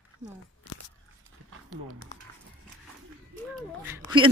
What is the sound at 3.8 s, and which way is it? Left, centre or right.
Speech, centre.